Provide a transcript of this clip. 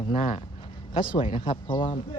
หน้าก็สวยนะครับ เพราะว่า